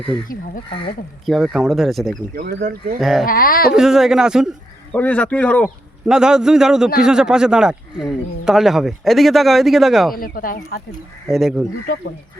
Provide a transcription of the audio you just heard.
দেখুন কিভাবে কামড়ে ধরে, কিভাবে কামড়ে ধরেছে দেখুন। হ্যাঁ, ও পিছন এখানে আসুন। তুমি ধরো। না ধরো, তুমি ধরো তো, পিছন পাশে দাঁড়াক তাহলে হবে। এদিকে তাকাও, এদিকে তাকাও। গেলে কোথায় হাতে এই দেখুন। দুটো করে।